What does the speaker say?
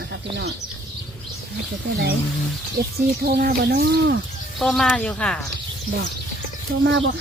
ค่ะพี่น้อง จะไปไหน FC โทรมาบ่น้อ โทรมาอยู่ค่ะ บอกโทรมาบ่